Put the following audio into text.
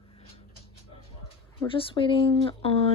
We're just waiting on